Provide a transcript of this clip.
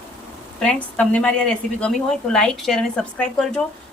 Friends, તમને મારી આ રેસીપી ગમી હોય તો લાઇક, શેર અને સબસ્ક્રાઈબ કરજો.